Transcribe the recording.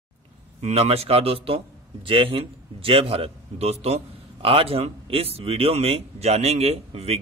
नमस्कार दोस्तों, जय हिंद, जय भारत। दोस्तों, आज हम इस वीडियो में जानेंगे।